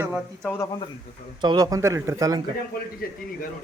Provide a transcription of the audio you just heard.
ती 14-15 litre. 14-15 litre चालेल का? मीडियम क्वालिटीचे तिन्ही.